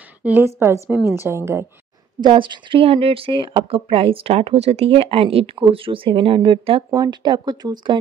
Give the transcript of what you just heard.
Less price में मिल जाएंगे। Just 300 से आपका प्राइस स्टार्ट हो जाती है and it goes to 700 तक। क्वांटिटी आपको चूज़ करनी।